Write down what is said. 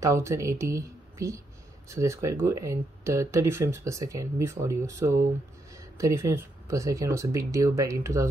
1080p, so that's quite good, and the 30 frames per second with audio. So 30 frames per second was a big deal back in